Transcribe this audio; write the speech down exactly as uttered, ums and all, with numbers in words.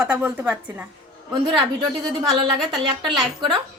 কথা বলতে পারছি না। বন্ধুরা, ভিডিওটি যদি ভালো লাগে তাহলে একটা লাইক করো।